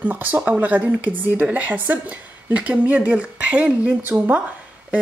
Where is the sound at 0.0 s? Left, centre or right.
Right.